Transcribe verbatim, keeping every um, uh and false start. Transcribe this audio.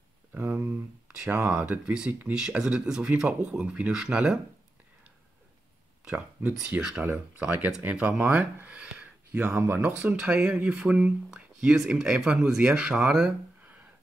Ähm, tja, das weiß ich nicht. Also das ist auf jeden Fall auch irgendwie eine Schnalle. Tja, eine Zierschnalle, sage ich jetzt einfach mal. Hier haben wir noch so ein Teil gefunden. Hier ist eben einfach nur sehr schade.